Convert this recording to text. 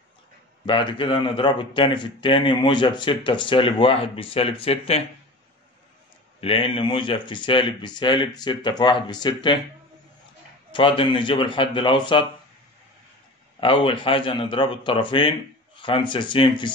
بعد كده نضربه التاني في التاني، موجب 6 في سالب 1 بسالب 6، لأن موجب في سالب بسالب، 6 في 1 ب6. فاضل نجيب الحد الأوسط. أول حاجة نضرب الطرفين، 5 س في.